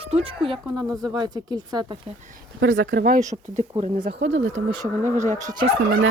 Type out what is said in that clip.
Штучку, як вона називається, кільце таке. Тепер закриваю, щоб туди кури не заходили, тому що вони вже, якщо чесно, мене.